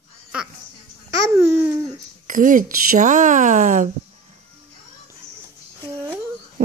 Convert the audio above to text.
Good job.